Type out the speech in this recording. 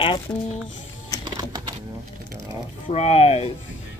Apples, fries.